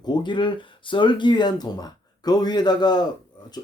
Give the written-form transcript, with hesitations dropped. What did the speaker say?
고기를 썰기 위한 도마. 그 위에다가.